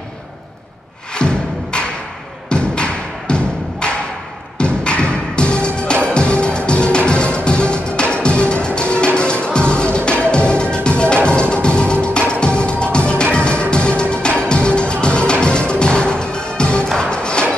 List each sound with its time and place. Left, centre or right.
1.1 s music: centre